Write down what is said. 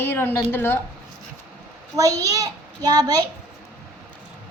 200. 1050.